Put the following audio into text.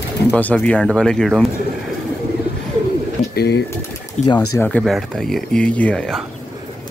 बस अभी एंड वाले गेड़ों में ये यहाँ से आके बैठता है, ये आया।